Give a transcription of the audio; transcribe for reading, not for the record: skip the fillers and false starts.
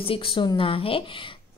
सुनना है।